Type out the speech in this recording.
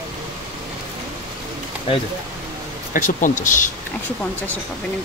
এই যে 150। 150-এ পাবেন।